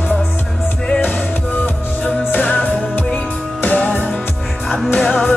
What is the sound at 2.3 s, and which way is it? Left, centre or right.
Music, left.